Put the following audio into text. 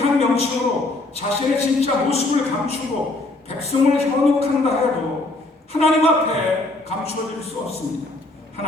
명칭으로 자신의 진짜 모습을 감추고 백성을 현혹한다 해도 하나님 앞에 감추어질 수 없습니다.